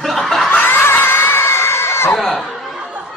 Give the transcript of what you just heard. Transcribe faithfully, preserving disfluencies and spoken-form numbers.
제가.